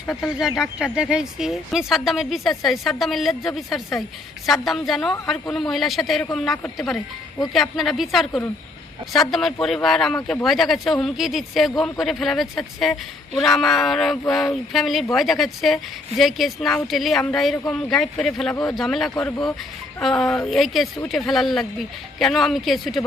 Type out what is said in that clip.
হাসপাতাল যা ডাক্তার দেখাইছি। আমি সাদ্দামের বিচার চাই, সাদ্দামের ন্যায্য বিচার চাই। সাদ্দাম যেন আর কোনো মহিলার সাথে এরকম না করতে পারে, ওকে আপনারা বিচার করুন। সাদ্দামের পরিবার আমাকে ভয় দেখাচ্ছে, হুমকি দিচ্ছে, গম করে ফেলাবে চাচ্ছে। ওরা আমার ফ্যামিলির ভয় দেখাচ্ছে যে কেস না উঠেলে আমরা এরকম গায়েব করে ফেলাবো, ঝামেলা করব, এই কেস উঠে ফেলার লাগবে। কেন আমি কেস উঠে।